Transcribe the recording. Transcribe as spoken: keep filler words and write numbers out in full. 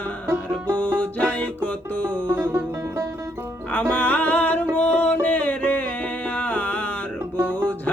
আর বোঝাই কত, আমার মনে রে আর বোঝাই।